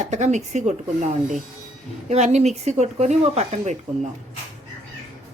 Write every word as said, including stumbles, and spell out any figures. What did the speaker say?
మెత్తగా మిక్సీ కొట్టుకుందామండి. ఇవన్నీ మిక్సీ కొట్టుకొని ఓ పక్కన పెట్టుకుందాం.